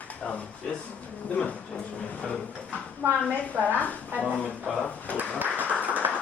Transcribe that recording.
Devam edeceğiz. Değil mi? Çalışmaya. Hadi bakalım. Muhammed Baran. Hadi. Muhammed Baran. Burada.